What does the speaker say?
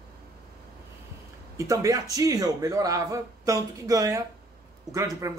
E também a Tyrrell melhorava, tanto que ganha o Grande Prêmio.